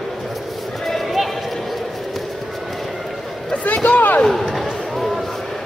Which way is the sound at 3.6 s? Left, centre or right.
Left.